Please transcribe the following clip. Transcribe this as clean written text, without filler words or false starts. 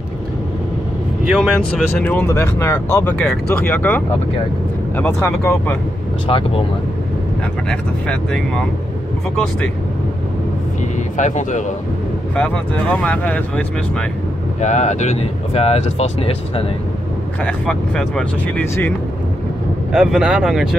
Yo mensen, we zijn nu onderweg naar Abbekerk, toch Jacco? Abbekerk. En wat gaan we kopen? Een schakelbrommer. Ja, het wordt echt een vet ding, man. Hoeveel kost die? €500. €500, maar er is wel iets mis mee. Ja, hij doet het niet. Of ja, hij zit vast in de eerste versnelling. Het gaat echt fucking vet worden. Zoals jullie zien, hebben we een aanhangertje.